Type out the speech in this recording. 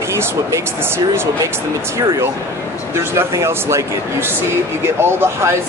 Piece, what makes the series, what makes the material, there's nothing else like it. You see, you get all the highs.